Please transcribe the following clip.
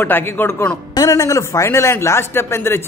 ಹಾಕಿ കൊടുക്കണം. അങ്ങനെ ഞങ്ങൾ final and last step ಎಂದ್ರೆ.